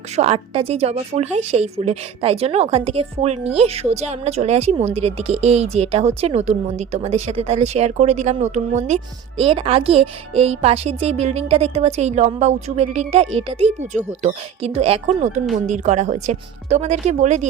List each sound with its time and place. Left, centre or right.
0.2 s speech: centre